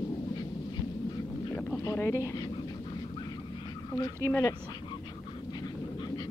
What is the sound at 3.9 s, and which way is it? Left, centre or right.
Speech, centre.